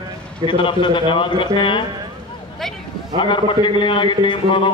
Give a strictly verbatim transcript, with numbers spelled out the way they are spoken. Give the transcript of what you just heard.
की तरफ से धन्यवाद करते हैं। अगर पट्टी की टीम दोनों।